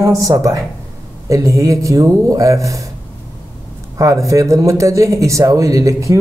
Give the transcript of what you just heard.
السطح اللي هي QF. هذا فيض المتجه يساوي لي ال Q.